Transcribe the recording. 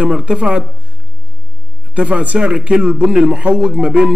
كما ارتفع سعر كيلو البن المحوج ما بين.